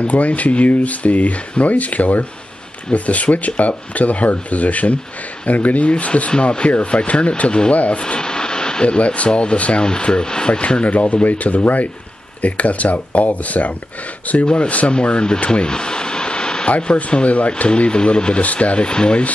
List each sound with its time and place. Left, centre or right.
0.0 s speech: left
6.3 s speech: left
7.7 s speech: left
8.0 s a sound: left
8.8 s speech: left
10.9 s speech: left
14.4 s speech: left